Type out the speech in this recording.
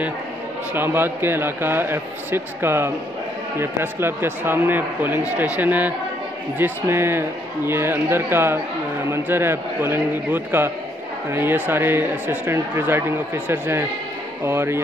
इस्लामाबाद के इलाका F6 का ये प्रेस क्लब के सामने पोलिंग स्टेशन है, जिसमें ये अंदर का मंज़र है पोलिंग बूथ का। ये सारे assistant presiding officers हैं और ये।